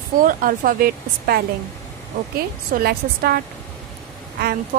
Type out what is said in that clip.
Four alphabet spelling. Okay, so let's start. M for